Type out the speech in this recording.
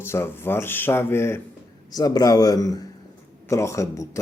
W Warszawie. Zabrałem trochę butelek.